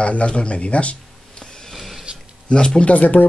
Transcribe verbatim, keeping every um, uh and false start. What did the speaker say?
las dos medidas. Las puntas de prueba.